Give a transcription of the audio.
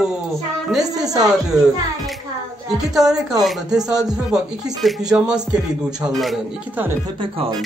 Ne tesadüf. İki tane kaldı. İki tane kaldı. Tesadüfe bak. İkisi de pijama maskeliydi uçanların. İki tane Pepe kaldı.